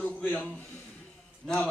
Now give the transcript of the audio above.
Okubeera.